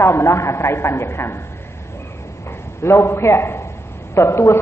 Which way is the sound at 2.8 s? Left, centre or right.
Left.